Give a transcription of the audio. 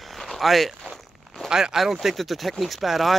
I don't think that their technique's bad.